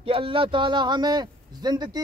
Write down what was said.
कि अल्लाह ताला हमें ज़िंदगी।